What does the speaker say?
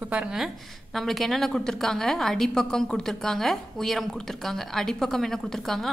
இப்போ பாருங்கள், நம்மளுக்கு என்னென்ன கொடுத்துருக்காங்க? அடிப்பக்கம் கொடுத்துருக்காங்க, உயரம் கொடுத்துருக்காங்க. அடிப்பக்கம் என்ன கொடுத்துருக்காங்க?